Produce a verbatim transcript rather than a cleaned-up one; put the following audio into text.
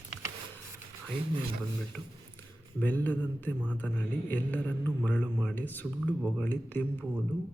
ಐದನೇದು ಬಂದುಬಿಟ್ಟು, ಬೆಲ್ಲದಂತೆ ಮಾತನಾಡಿ ಎಲ್ಲರನ್ನೂ ಮರಳು ಮಾಡಿ ಸುಳ್ಳು ಬೊಗಳಿ ತಿಂಬುವುದು.